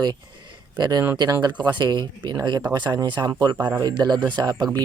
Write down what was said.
eh. Pero nung tinanggal ko kasi, pinakita ko sa kanya yung sample para idala doon sa.